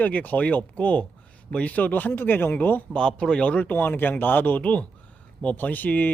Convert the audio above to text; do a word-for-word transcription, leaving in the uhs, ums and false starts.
거의 없고 뭐 있어도 한두 개 정도, 뭐 앞으로 열흘 동안은 그냥 놔둬도 뭐 번식.